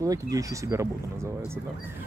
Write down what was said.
Человек, иди ищи себе работу, называется, да.